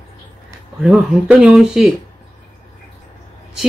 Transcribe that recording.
これは本当に美味しい。